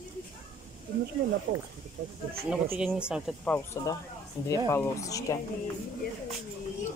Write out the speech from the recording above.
Ты нажимай на паузу. Ну вот я не знаю, вот эта пауза, да? Две полосочки.